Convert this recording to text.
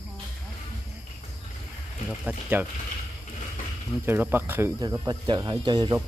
Zaub paj cawm, cov zaub paj qhwv, cov zaub paj cawm, hab cov zaub.